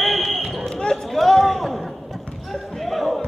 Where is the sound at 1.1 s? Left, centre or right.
Centre.